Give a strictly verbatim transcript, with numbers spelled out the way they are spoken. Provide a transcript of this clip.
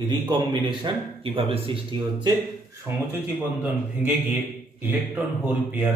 Recombination কিভাবে সৃষ্টি হচ্ছে, সমযোজী বন্ধন ভেঙে গিয়ে electron whole pair.